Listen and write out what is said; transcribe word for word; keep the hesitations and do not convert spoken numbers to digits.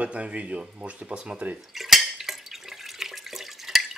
В этом видео можете посмотреть.